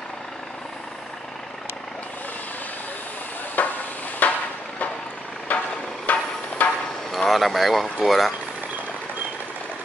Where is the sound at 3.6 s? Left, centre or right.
Left.